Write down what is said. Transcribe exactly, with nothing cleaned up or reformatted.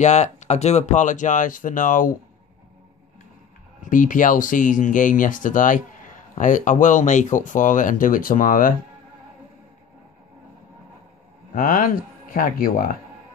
Yeah, I do apologise for no B P L season game yesterday. I, I will make up for it and do it tomorrow. And Kagawa.